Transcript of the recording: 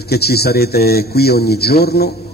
Perché ci sarete qui ogni giorno.